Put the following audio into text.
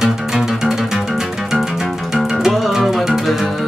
Whoa, wipe the